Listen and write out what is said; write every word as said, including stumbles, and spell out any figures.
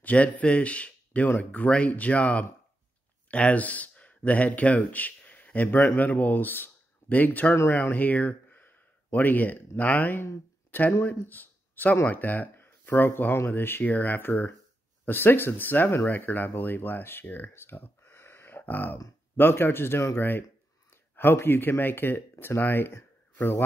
Jedd Fisch doing a great job as the head coach. And Brent Venables, big turnaround here. What do you get? Nine, ten wins? Something like that for Oklahoma this year after a six and seven record, I believe, last year. So, um, both coaches doing great. Hope you can make it tonight for the